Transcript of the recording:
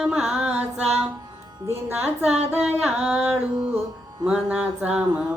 दिनाचा दयाळू मनाचा.